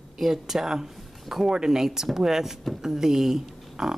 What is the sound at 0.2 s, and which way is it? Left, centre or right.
Speech, centre.